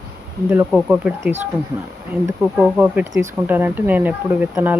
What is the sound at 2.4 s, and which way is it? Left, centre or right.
Speech, centre.